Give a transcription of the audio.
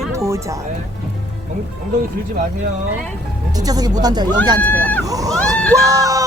도전. 엉덩이 들지 마세요. 뒷좌석에 못 앉아요. 여기 앉으래요. 와!